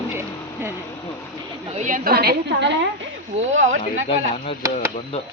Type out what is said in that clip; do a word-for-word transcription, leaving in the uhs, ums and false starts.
ಓ, ಅವ್ರು ತಿನ್ನಕ್ಕಲ್ಲ. Non veg ಬಂದು.